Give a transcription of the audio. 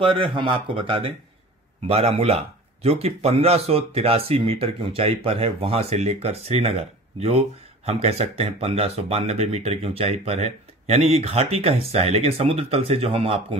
पर हम आपको बता दें, बारामूला जो कि 1583 मीटर की ऊंचाई पर है, वहां से लेकर श्रीनगर जो हम कह सकते हैं 1592 मीटर की ऊंचाई पर है, यानी ये घाटी का हिस्सा है, लेकिन समुद्र तल से जो हम आपको